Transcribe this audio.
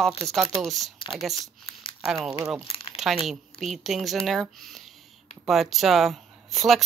It's got those, I guess, I don't know, little tiny bead things in there. But